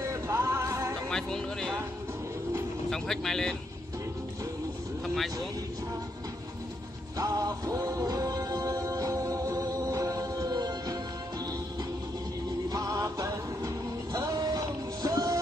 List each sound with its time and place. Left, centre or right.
0.0 s music: right
1.1 s speech: centre
2.9 s speech: centre
5.0 s vehicle: centre
7.2 s music: right
12.6 s music: right